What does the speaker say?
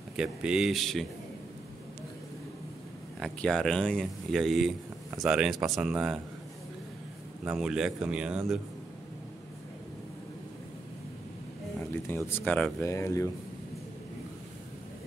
Aqui é peixe. Aqui é aranha. E aí as aranhas passando na mulher caminhando. Ali tem outro escaravelho.